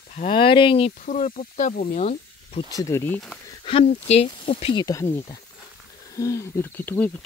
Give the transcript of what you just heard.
바랭이 풀을 뽑다 보면 부추들이 함께 뽑히기도 합니다. 이렇게 도매부추.